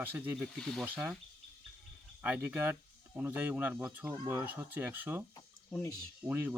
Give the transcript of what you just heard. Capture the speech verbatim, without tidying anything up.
পাশে যে ব্যক্তিটি বসা, আইডি কার্ড অনুযায়ী ওনার বছর বয়স হচ্ছে একশো উনিশ। উনিশ।